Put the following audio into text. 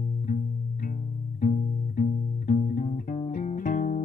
(no speech)